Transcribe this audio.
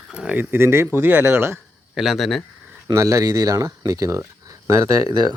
ഇതിന്റെയും പുതിയ ഇലകൾ എല്ലാം തന്നെ നല്ല രീതിയിലാണ് നിൽക്കുന്നത്. നേരത്തെ ഇത്.